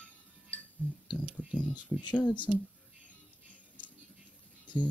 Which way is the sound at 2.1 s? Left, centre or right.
Left.